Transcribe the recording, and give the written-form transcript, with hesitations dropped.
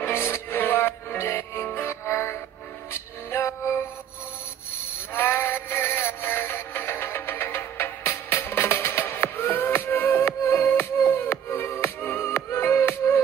Is to one day come to know my.